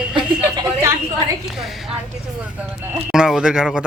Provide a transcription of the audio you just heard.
চান করে কি করে আর কিছু বলতে হবে না। তোমরা ওদের কারো কথা।